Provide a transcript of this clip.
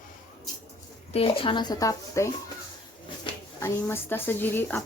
तेल छान असं तापतंय आणि मस्त असं जिरी.